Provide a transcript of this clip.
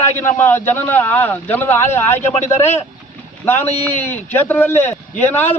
ನಮ್ಮ ಜನದ ಆಯ್ಕೆ ಮಾಡಿದ್ದಾರೆ. ನಾನು ಈ ಕ್ಷೇತ್ರದಲ್ಲಿ ಏನಾದರೂ.